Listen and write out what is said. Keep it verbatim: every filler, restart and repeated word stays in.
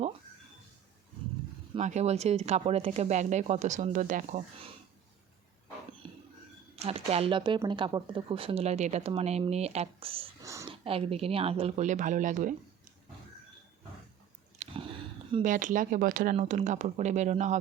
মাকে বলছি কাপড়ের থেকে ব্যাগটাই কত সুন্দর দেখো। আর ক্যাললপের মানে কাপড়টা তো খুব সুন্দর লাগছে, এটা তো মানে এমনি এক একদিকেরই আঁচল করলে ভালো লাগবে। ব্যাড লাক, এবছর আর নতুন কাপড় পরে বেরোনো হবে।